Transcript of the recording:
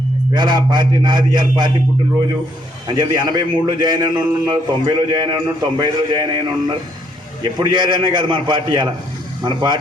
వేళ పార్టీ నాది, ఇవాళ పార్టీ పుట్టినరోజు అని చెప్పి 83లో జాయిన్ అయిన వాళ్ళు ఉన్నారు, 90లో జాయిన్ అయిన ఉన్నారు, 95లో జాయిన్ అయిన ఉన్నారు. ఎప్పుడు జాయిన్ అయినా కాదు మన పార్టీ. ఇలా మన పార్టీ.